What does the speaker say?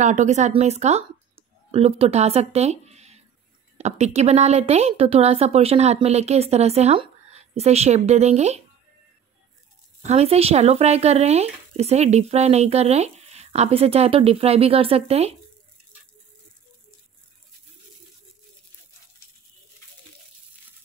पराठों के साथ में इसका लुत्फ़ उठा सकते हैं। अब टिक्की बना लेते हैं। तो थोड़ा सा पोर्शन हाथ में लेके इस तरह से हम इसे शेप दे देंगे। हम इसे शैलो फ्राई कर रहे हैं, इसे डीप फ्राई नहीं कर रहे हैं। आप इसे चाहे तो डीप फ्राई भी कर सकते हैं।